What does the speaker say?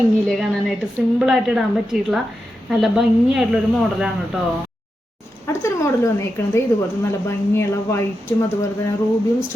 ഭംഗിയില്ലേ കാണാനായിട്ട്? സിമ്പിളായിട്ട് ഇടാൻ പറ്റിയിട്ടുള്ള നല്ല ഭംഗിയായിട്ടുള്ളൊരു മോഡലാണ് കേട്ടോ. അടുത്തൊരു മോഡൽ വന്നേക്കുന്നത് ഇതുപോലത്തെ നല്ല ഭംഗിയുള്ള വൈറ്റും അതുപോലെ തന്നെ റൂബിയും.